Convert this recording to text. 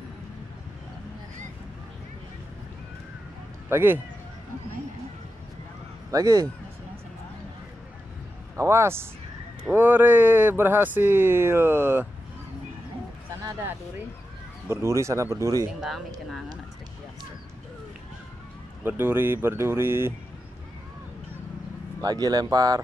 Lagi. Lagi. Awas. Ore, berhasil. Sana ada duri. Berduri sana berduri. Berduri, berduri. Lagi lempar.